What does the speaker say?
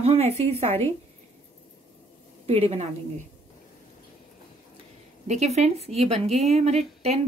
हम ऐसे ही सारे पेड़े बना लेंगे। देखिए फ्रेंड्स, ये बन गए हैं हमारे 10।